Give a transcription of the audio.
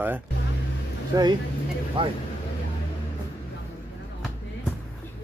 Eh? Sei? Vai.